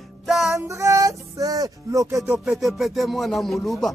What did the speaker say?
Tendresse loketo petepete mwana muluba.